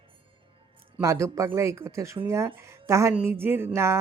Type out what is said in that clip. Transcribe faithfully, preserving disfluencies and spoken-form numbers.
মাধব পাগলা এই কথা শুনিয়া তাহার নিজের না।